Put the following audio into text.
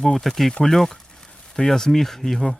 Був такий кульок, то я зміг його.